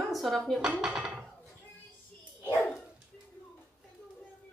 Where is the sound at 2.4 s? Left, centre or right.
Left.